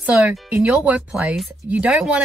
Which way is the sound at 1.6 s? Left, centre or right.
Centre.